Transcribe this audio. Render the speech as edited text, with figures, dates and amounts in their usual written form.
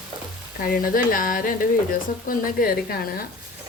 കഴിയണതും എല്ലാവരും എന്റെ വീഡിയോസൊക്കെ ഒന്ന് കയറി കാണുക.